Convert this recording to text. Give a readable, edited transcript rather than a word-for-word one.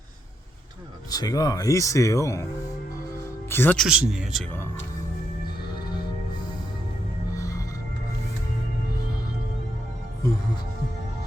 제가 에이스예요. 기사 출신이에요, 제가.